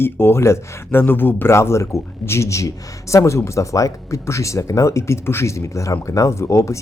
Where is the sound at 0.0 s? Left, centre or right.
Left.